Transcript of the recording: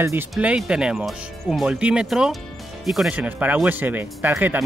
El display tenemos un voltímetro y conexiones para USB, tarjeta